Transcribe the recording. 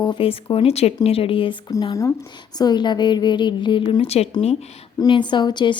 వేసుకొని చట్నీ రెడీ చేసుకున్నాను. సో ఇలా వేడి వేడి ఇడ్లీలను చట్నీ నేను సర్వ్ చేసి.